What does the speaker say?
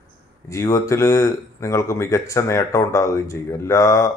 ജീവിതത്തിൽ നിങ്ങൾക്ക് മികച്ച നേട്ടം ഉണ്ടാകുകയും ചെയ്യും. എല്ലാ